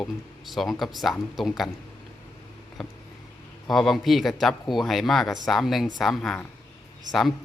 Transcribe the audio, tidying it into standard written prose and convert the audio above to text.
ผม2กับ3ตรงกัน ครับ พอบางพี่ก็จับคู่ให้มากกับ31 35 3